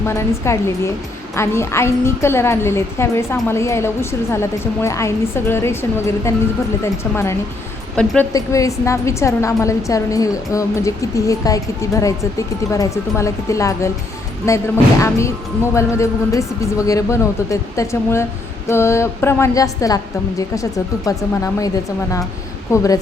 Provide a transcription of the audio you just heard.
मनानेच काढलेली आहे आणि आईंनी कलर आणलेले आहेत. ह्यावेळेस आम्हाला यायला उशीर झाला, त्याच्यामुळे आईंनी सगळं रेशन वगैरे त्यांनीच भरलं त्यांच्या मनाने. पण प्रत्येक वेळेस ना विचारून, आम्हाला विचारून हे म्हणजे किती हे काय किती भरायचं, ते किती भरायचं, तुम्हाला किती लागेल. नाहीतर मग आम्ही मोबाईलमध्ये बघून रेसिपीज वगैरे बनवतो, ते त्याच्यामुळं प्रमाण जास्त लागतं. म्हणजे कशाचं, तुपाचं म्हणा, मैद्याचं म्हणा, खोबऱ्याचं.